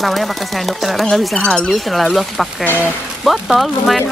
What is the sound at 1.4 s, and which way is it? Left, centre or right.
Speech, left.